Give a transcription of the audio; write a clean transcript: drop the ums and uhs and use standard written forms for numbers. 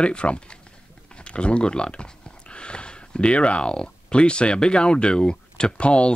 It from, because I'm a good lad. Dear Al, please say a big how do to Paul